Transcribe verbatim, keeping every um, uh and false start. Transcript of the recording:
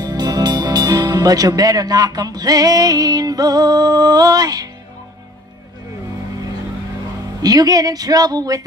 But you better not complain, boy. You get in trouble with